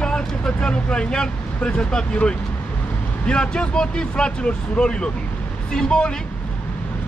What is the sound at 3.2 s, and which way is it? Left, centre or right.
Speech, left.